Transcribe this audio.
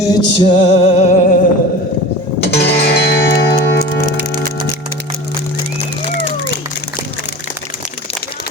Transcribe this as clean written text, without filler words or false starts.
Życie.